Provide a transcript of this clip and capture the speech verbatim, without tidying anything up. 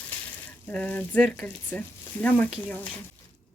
Е, Дзеркальце для макіяжу.